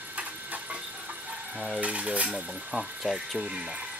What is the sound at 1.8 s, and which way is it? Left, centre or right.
Speech, right.